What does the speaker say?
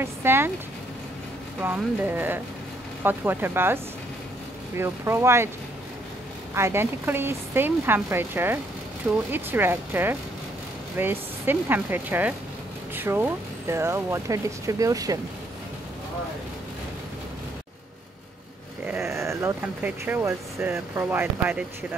Sent from the hot water bath will provide identically same temperature to each reactor with same temperature through the water distribution. The low temperature was provided by the chiller.